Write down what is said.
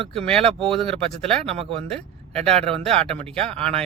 மேலே போகுதுங்கிற பட்சத்தில் நமக்கு வந்து ரெட் ஆர்டர் வந்து ஆட்டோமேட்டிக்காக ஆன் ஆயிரும்.